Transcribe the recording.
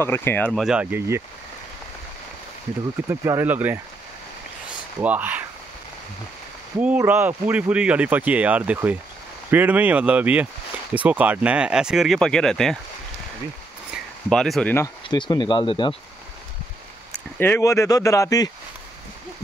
पक रखे हैं यार, मज़ा आ गया। ये देखो कितने प्यारे लग रहे हैं, वाह। पूरी पूरी घड़ी पकी है यार। देखो ये पेड़ में ही है, मतलब अभी ये इसको काटना है, ऐसे करके पके रहते हैं। अभी बारिश हो रही ना तो इसको निकाल देते हैं। आप एक वो दे दो दराती।